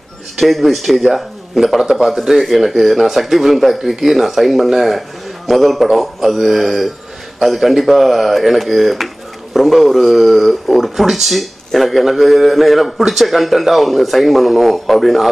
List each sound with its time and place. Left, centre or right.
0.4 s speech: centre